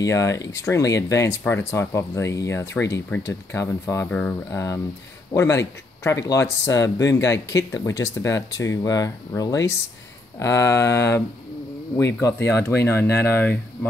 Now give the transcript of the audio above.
Extremely advanced prototype of the 3D printed carbon fiber automatic traffic lights Boomgate kit that we're just about to release. We've got the Arduino Nano